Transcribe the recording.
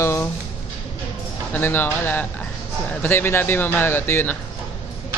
Anong nawawala? Basta yung binabi, mamahal ko, tuyo na.